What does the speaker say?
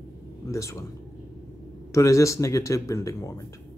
This one, to resist negative bending moment.